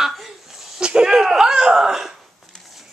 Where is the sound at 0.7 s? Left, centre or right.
Centre.